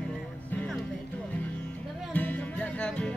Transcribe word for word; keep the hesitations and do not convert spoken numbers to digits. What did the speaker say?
Yaꞈ hk'aˇ.